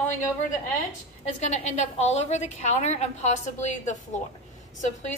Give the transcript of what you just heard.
Falling over the edge is going to end up all over the counter and possibly the floor. So please.